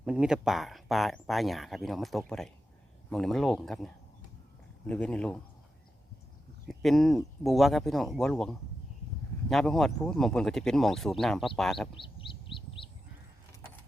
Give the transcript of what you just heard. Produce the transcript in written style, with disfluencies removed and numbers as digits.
มันมีแต่ป่าหญ้าครับพี่น้องมันตกบ่ได้ หมองนี้มันโล่งครับเนี่ย บริเวณนี้โล่ง เป็นบัวครับพี่น้องบัวหลวง ยาวไปฮอดพูนหมองเพิ่นก็จะเป็นหม่องสูบน้ำประปาครับ